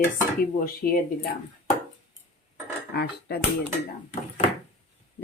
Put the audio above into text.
ডেচকি বসিয়ে দিলাম, আঁশটা দিয়ে দিলাম।